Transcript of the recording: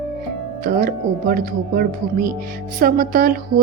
तर ओबडधोबड भूमी समतल होत.